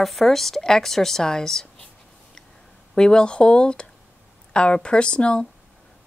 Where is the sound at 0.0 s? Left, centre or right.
Centre.